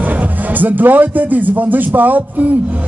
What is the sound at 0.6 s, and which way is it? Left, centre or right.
A man's voice, right.